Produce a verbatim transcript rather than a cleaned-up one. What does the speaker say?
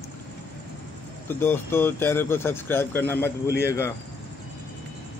तो दोस्तों, चैनल को सब्सक्राइब करना मत भूलिएगा।